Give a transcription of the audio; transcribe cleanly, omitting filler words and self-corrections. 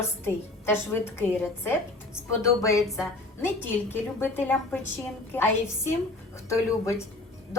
Простий та швидкий рецепт сподобається не тільки любителям печінки, а й всім, хто любить.